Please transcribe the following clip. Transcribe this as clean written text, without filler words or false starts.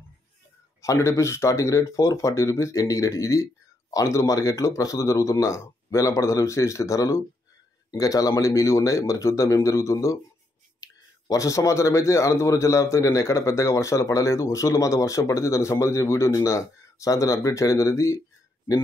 100 rupees starting rate, 440 rupees ending rate. ఇది అనంతపురం మార్కెట్లో ప్రస్తుతం జరుగుతున్న వేలంపాట ధరలు, విశేష ధరలు. ఇంకా చాలా మళ్ళీ మిగిలి ఉన్నాయి. మరి చూద్దాం ఏం జరుగుతుందో. వర్ష సమాచారం అయితే అనంతపురం జిల్లా వ్యాప్తంగా నిన్న ఎక్కడ పెద్దగా వర్షాలు పడలేదు. హొసూరులో మాత్రం వర్షం పడింది. దానికి సంబంధించిన వీడియో నిన్న సాయంత్రం అప్డేట్ చేయడం జరిగింది. నిన్న.